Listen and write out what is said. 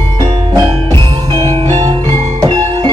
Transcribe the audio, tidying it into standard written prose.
(no speech)